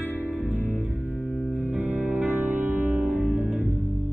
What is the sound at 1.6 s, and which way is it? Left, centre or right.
Music, right.